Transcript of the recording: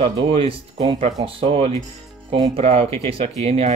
Computadores, compra console, compra o que que é isso aqui?